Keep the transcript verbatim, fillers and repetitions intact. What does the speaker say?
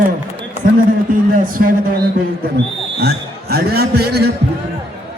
ಸಂಘದ ವತಿಯಿಂದ ಸ್ವಾಗತವನ್ನು ಕೋರುತ್ತೇನೆ. ಅಡಿಯಪ್ಪ ಏನಿಗೆ?